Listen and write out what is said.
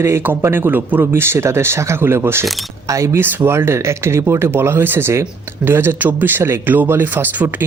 এই কোম্পানিগুলো পুরো বিশ্বে তাদের শাখা খুলে বসে। আইবিস ওয়ার্ল্ডের একটি রিপোর্টে বলা হয়েছে যে 2024 সালে globally fast food